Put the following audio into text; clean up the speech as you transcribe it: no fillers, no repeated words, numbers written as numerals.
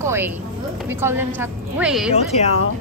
Char kway. We call them char kway. Is it?